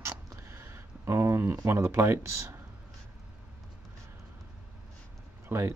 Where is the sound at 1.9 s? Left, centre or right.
Right.